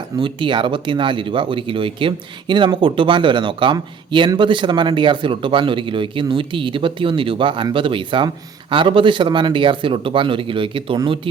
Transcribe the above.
164 രൂപ ഒരു കിലോയ്ക്ക്. ഇനി നമുക്ക് ഒട്ടുപാലിന്റെ വില നോക്കാം. 80% DRCയിൽ ഒട്ടുപാലിന് ഒരു കിലോയ്ക്ക് 121 രൂപ 50 പൈസ. 60% DRCയിൽ ഒട്ടുപാലിന് ഒരു കിലോയ്ക്ക് 90.